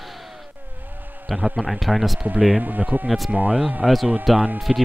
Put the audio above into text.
Dann hat man ein kleines Problem. Und wir gucken jetzt mal. Also dann für die